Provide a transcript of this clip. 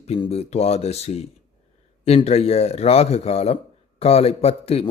பின்பு துவாதசி. இன்றைய ராகு காலம் காலை 10.